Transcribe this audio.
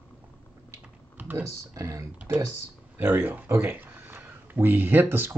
This and this. There we go. Okay. We hit the square.